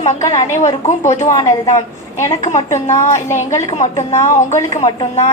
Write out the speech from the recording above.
மக்கள் அனைவருக்கும் பொதுவானது தான். எனக்கு மட்டும்தான் இல்லை, எங்களுக்கு மட்டும்தான், உங்களுக்கு மட்டும்தான்.